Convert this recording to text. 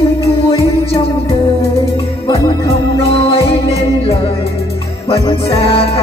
Cuối trong đời vẫn không nói nên lời, vẫn xa.